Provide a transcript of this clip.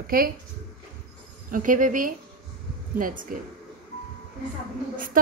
Okay? Okay, baby? That's good. Stop.